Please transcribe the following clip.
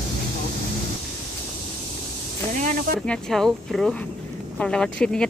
Ini kan jauh, bro. Kalau lewat sini ya.